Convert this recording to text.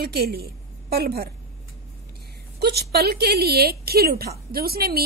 के लिए, पल भर, कुछ पल के लिए खिल उठा। जब उसने।